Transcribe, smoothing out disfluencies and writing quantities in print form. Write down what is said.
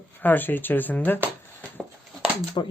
Her şey içerisinde.